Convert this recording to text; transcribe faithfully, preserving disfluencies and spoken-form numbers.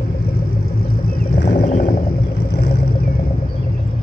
(no speech)